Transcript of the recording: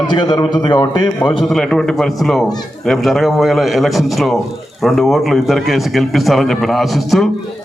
మంచిగా జరుగుతుంది కాబట్టి భవిష్యత్తులో ఎటువంటి పరిస్థితుల్లో రేపు జరగబోయే ఎలక్షన్స్లో 2 ఓట్లు ఇద్దరికేసి గెలిపిస్తారని చెప్పి ఆశిస్తూ.